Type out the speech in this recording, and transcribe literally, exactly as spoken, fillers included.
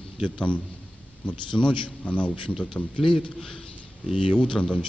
Где-то там вот всю ночь она, в общем-то, там тлеет. И утром там.